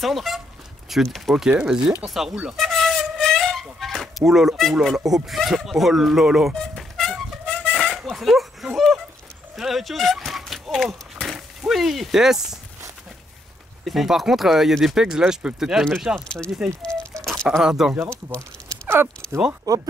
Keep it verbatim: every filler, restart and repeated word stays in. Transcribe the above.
Descendre. Tu veux... Ok, vas-y. Ça roule là. Ouh là là, ouh là là, oh putain, oh là là. Oh, c'est là. Oh, c'est là, la chose. Oh. Oui. Yes. Bon, par contre, il euh, y a des pegs là, je peux peut-être me mettre. Je te charge, vas-y, essaye. Ah, attends. J'avance ou pas? Hop. C'est bon? Hop.